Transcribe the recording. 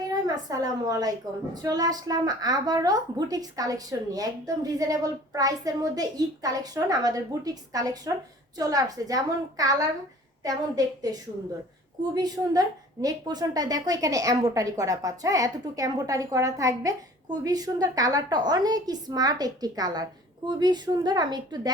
আসসালামু আলাইকুম। চলে আসলাম আবারও বুটিক্স কালেকশন নিয়ে, একদম রিজনেবল প্রাইসের মধ্যে ঈদ কালেকশন। আমাদের বুটিক্স কালেকশন চলে আসছে। যেমন কালার তেমন দেখতে সুন্দর, খুবই সুন্দর। নেক পোর্শনটা দেখো, এখানে এমব্রয়ডারি করা পাচ্ছ, হ্যাঁ, এতটুকু এমব্রয়ডারি করা থাকবে। খুবই সুন্দর কালারটা, অনেক স্মার্ট একটি কালার, খুবই সুন্দর। আমি একটু।